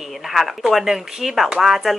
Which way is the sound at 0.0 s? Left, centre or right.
Centre.